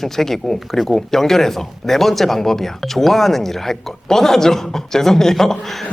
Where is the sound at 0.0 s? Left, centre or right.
Centre.